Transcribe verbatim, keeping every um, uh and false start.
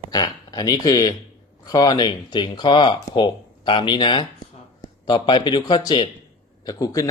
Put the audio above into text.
อ่ะ อันนี้คือข้อ หนึ่ง ถึงข้อ หก ตามนี้นะ ครับ ต่อไปไปดูข้อ เจ็ดเดี๋ยวครูขึ้น